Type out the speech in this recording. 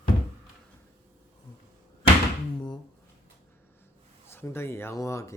뭐 상당히 양호하게.